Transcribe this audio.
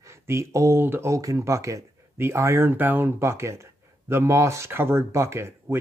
The old oaken bucket, the iron-bound bucket, the moss-covered bucket.